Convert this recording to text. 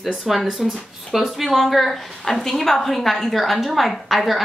This one's supposed to be longer. I'm thinking about putting that either under my